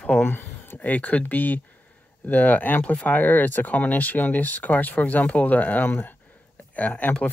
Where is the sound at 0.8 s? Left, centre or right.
Left.